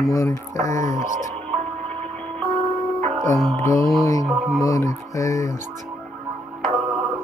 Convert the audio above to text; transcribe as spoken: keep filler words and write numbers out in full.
Money fast. I'm blowing money fast.